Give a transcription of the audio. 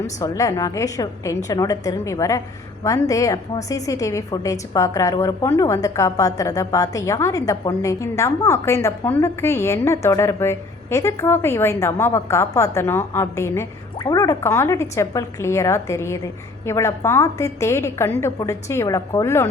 சொல்ல மகேஷ் டென்ஷனோட திரும்பி வர வந்து அப்போ சிசிடிவி ஃபுட்டேஜ் பார்க்குறாரு. ஒரு பொண்ணு வந்து காப்பாற்றுறத பார்த்து, யார் இந்த பொண்ணு, இந்த அம்மாவுக்கு இந்த பொண்ணுக்கு என்ன தொடர்பு, எதுக்காக இவ இந்த அம்மாவை காப்பாற்றணும் அப்படின்னு அவளோட காலடி செப்பல் கிளியராக தெரியுது. இவளை பார்த்து தேடி கண்டுபிடிச்சி இவளை கொல்லணும்.